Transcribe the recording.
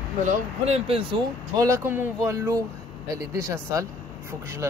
Voilà, vous prenez un pinceau. Voilà comment on voit l'eau, elle est déjà sale. Il faut que je la